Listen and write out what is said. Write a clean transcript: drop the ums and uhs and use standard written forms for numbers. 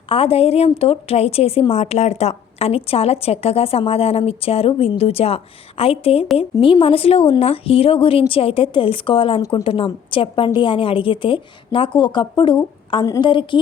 ఆ ధైర్యంతో ట్రై చేసి మాట్లాడతా అని చాలా చక్కగా సమాధానం ఇచ్చారు విందూజ. అయితే మీ మనసులో ఉన్న హీరో గురించి అయితే తెలుసుకోవాలనుకుంటున్నాం, చెప్పండి అని అడిగితే, నాకు ఒకప్పుడు అందరికీ.